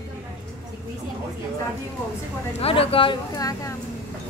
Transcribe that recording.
Chị Quý xem cái gì? Thôi được rồi, đừng có.